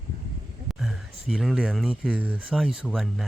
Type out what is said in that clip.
สีเหลืองๆนี่คือสร้อยสุวรรณ